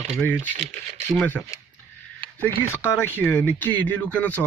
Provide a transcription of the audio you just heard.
Leqbayel s umata. Tagi teqqar-ak, nekki yelli lukan ad tɣer.